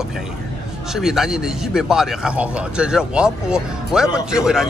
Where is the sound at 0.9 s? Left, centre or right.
Centre.